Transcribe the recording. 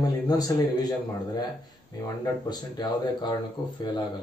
ಇನ್ನೊಂದ್ಸಲಿ revision ಮಾಡಿದ್ರೆ ನೀವು 100% ಯಾವುದೇ ಕಾರಣಕ್ಕೂ ಫೇಲ್ ಆಗಲ್ಲ.